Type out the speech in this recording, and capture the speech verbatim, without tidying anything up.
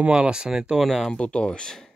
Humalassa, niin toinen ampui toisen.